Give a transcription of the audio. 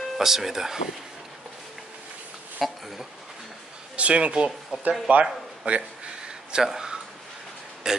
맞습니다. 어, 여기가? Swimming pool up there? Bar? 오케이. 자.